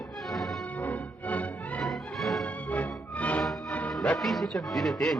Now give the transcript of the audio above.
На тисячах бюлетенів.